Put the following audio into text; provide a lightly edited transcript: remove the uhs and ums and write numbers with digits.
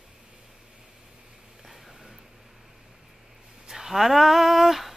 Ta-da!